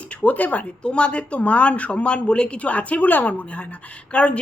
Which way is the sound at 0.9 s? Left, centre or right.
Left.